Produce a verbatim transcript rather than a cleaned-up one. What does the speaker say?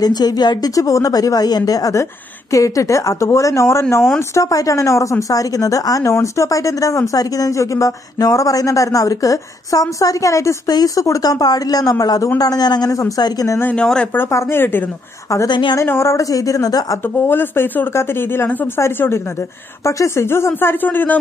ചെവി അടിച്ചു പോകുന്ന പരിവായി എന്റെ അത് കേട്ടിട്ട്. അതുപോലെ നോറ നോൺ സ്റ്റോപ്പ് ആയിട്ടാണ് നോറ സംസാരിക്കുന്നത്. ആ നോൺ സ്റ്റോപ്പ് ആയിട്ട് എന്തിനാ സംസാരിക്കുന്നതെന്ന് ചോദിക്കുമ്പോൾ നോറ പറയുന്നുണ്ടായിരുന്നു അവർക്ക് സംസാരിക്കാനായിട്ട് സ്പേസ് കൊടുക്കാൻ പാടില്ല നമ്മൾ, അതുകൊണ്ടാണ് ഞാൻ അങ്ങനെ സംസാരിക്കുന്നതെന്ന് നോറ എപ്പോഴും പറഞ്ഞു കേട്ടിരുന്നു. അത് തന്നെയാണ് നോറ അവിടെ ചെയ്തിരുന്നത്. അതുപോലെ സ്പേസ് കൊടുക്കാത്ത രീതിയിലാണ് സംസാരിച്ചുകൊണ്ടിരുന്നത്. പക്ഷെ സിജു സംസാരിച്ചുകൊണ്ടിരുന്നത്.